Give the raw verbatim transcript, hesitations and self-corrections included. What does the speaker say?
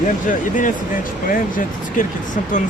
Wiem, że jedynie co ci powiem, że te cukierki to są to.